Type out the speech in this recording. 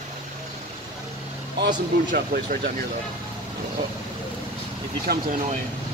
Awesome bún chả place right down here, though. If you come to Hanoi,